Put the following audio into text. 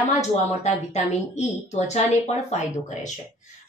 જોવા મળતા vitamin E ત્વચાને પણ ફાયદો કરે છે.